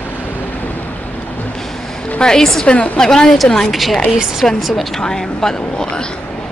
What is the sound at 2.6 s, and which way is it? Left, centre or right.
Speech, left.